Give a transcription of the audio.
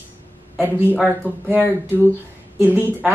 And we are compared to elite.